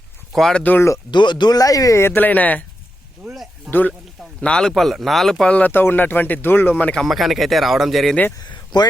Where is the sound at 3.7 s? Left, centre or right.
Left.